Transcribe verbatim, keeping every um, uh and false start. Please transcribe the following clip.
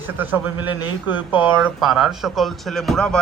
সেটা সবাই মিলে নেই কই পর, পাড়ার সকল ছেলে মুড়া।